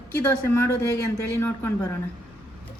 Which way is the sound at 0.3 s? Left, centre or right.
Centre.